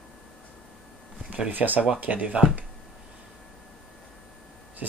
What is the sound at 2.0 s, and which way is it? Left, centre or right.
Speech, right.